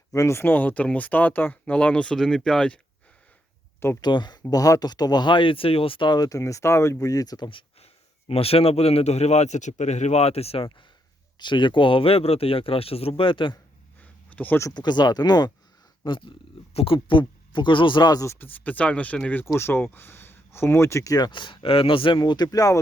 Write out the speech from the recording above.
Виносного термостата на Ланос 1.5. Тобто багато хто вагається його ставити, не ставить, боїться, там, що машина буде не догріватися чи перегріватися, чи якого вибрати, як краще зробити. То хочу показати. Ну, покажу зразу, спеціально ще не відкушував хомутики, на зиму утепляв.